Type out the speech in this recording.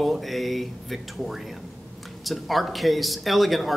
A Victorian. It's an art case, elegant art.